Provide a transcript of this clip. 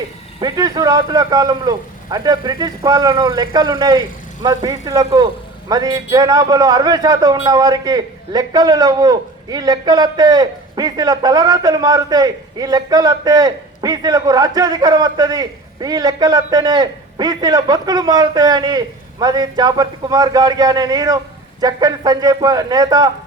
British రాజుల కాలంలో అంటే బ్రిటిష్ పాలన లెక్కలున్నాయి. మరి బీసీలకు మరి జనాభాలో 60% ఉన్న వారికి లెక్కలు లేవు. ఈ లెక్కలత్తే బీసీల తలరాతలు మారుతాయి. ఈ లెక్కలు వస్తే బీసీలకు రాజ్యాధికారం వస్తుంది. ఈ లెక్కలు వస్తేనే బీసీల బతుకులు మారుతాయని మరి చాపర్తి కుమార్ గాడ్గే అనే నేను చక్కని సంజయ్ నేత.